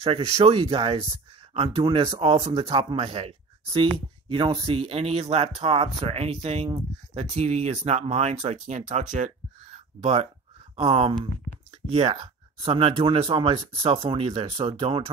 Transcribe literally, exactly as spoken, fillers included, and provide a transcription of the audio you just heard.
So I can show you guys, I'm doing this all from the top of my head. See, you don't see any laptops or anything. The T V is not mine, so I can't touch it. But, um, yeah. So I'm not doing this on my cell phone either. So don't try.